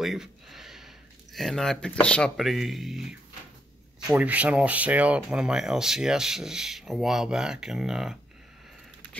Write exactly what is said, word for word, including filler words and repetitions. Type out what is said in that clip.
Believe. And I picked this up at a forty percent off sale at one of my L C S's a while back, and uh,